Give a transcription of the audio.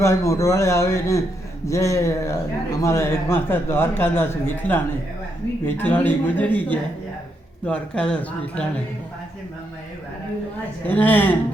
મોઢવાડે આવીને જે અમારા હેડમાસ્ટર દ્વારકાદાસ વિઠલાણી ગુજરી ગયા, દ્વારકાદાસ વિઠલાણી, એને.